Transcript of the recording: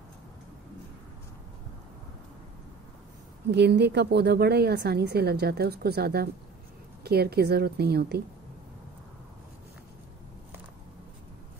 गेंदे का पौधा बड़ा ही आसानी से लग जाता है, उसको ज़्यादा केयर की ज़रूरत नहीं होती।